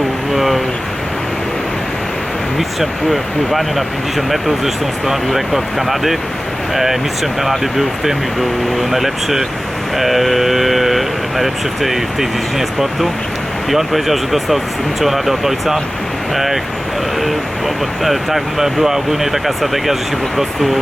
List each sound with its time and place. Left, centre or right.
0.3 s a sound: centre
3.1 s speech: centre
18.0 s speech: centre